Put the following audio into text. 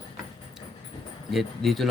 Dito.